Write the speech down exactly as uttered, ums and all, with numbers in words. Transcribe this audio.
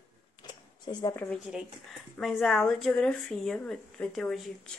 Não sei se dá pra ver direito. Mas a aula de geografia vai ter hoje.